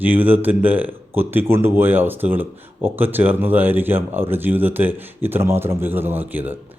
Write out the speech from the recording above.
ജീവിതത്തിന്റെ കൊത്തിക്കൊണ്ടുപോയ അവസ്ഥകളും ഒക്കെ ചേർന്നതായിരിക്കാം അവരുടെ ജീവിതത്തെ ഇത്രമാത്രം വികൃതമാക്കിയത്.